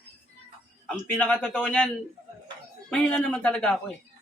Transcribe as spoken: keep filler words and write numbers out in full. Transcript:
Ang pinakatotoo niyan, mahina naman talaga ako eh.